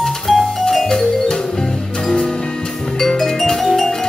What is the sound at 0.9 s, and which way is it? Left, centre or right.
Music, centre.